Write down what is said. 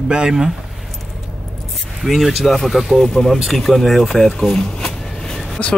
Bij me. Ik weet niet wat je daarvan kan kopen, maar misschien kunnen we heel ver komen. Dat is